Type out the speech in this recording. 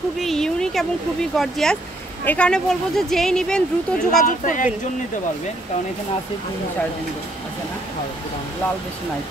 খুবই ইউনিক এবং খুবই গর্জিয়াস। এই কারণে বলবো যে যেই নেবেন দ্রুত যোগাযোগ করবেন। একজন নিতে পারবেন, কারণ এখানে আছে 3-4 দিন আছে না, লাল বেশি নাই।